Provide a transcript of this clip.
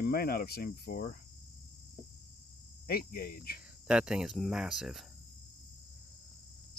You may not have seen before. 8 gauge. That thing is massive.